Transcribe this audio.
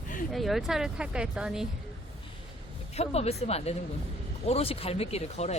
열차를 탈까 했더니 편법을 쓰면 안 되는군. 오롯이 갈맷길을 걸어야.